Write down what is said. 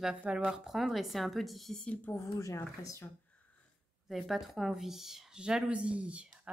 Va falloir prendre et c'est un peu difficile pour vous, j'ai l'impression. Vous n'avez pas trop envie. Jalousie.